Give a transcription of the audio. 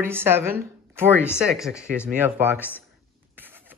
46, excuse me, of box.